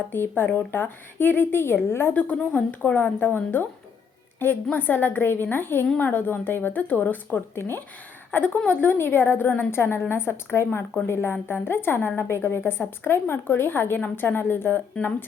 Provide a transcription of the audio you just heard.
ಪರೋಟ ಈ ರೀತಿ ಎಲ್ಲದಕ್ಕೂ ಹೊಂದ್ಕೊಳ್ಳೋ ಅಂಥ ಒಂದು ಎಗ್ ಮಸಾಲ ಗ್ರೇವಿನ ಹೆಂಗೆ ಮಾಡೋದು ಅಂತ ಇವತ್ತು ತೋರಿಸ್ಕೊಡ್ತೀನಿ. ಅದಕ್ಕೂ ಮೊದಲು ನೀವು ಯಾರಾದರೂ ನನ್ನ ಚಾನಲ್ನ ಸಬ್ಸ್ಕ್ರೈಬ್ ಮಾಡ್ಕೊಂಡಿಲ್ಲ ಅಂತಂದರೆ ಚಾನಲ್ನ ಬೇಗ ಬೇಗ ಸಬ್ಸ್ಕ್ರೈಬ್ ಮಾಡ್ಕೊಳ್ಳಿ. ಹಾಗೆ ನಮ್ಮ.